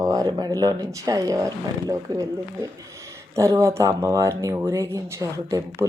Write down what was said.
అమ్మవారి మెడలో నుంచి అయ్యవారి మెడలోకి వెళ్ళింది. తరువాత అమ్మవారిని ఊరేగించారు టెంపుల్.